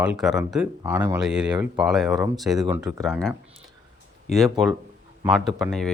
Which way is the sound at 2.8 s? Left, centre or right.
Centre.